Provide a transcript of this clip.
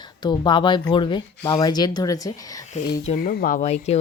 তো বাবাই ভরবে, বাবাই জেদ ধরেছে, তো এই জন্য বাবাইকে।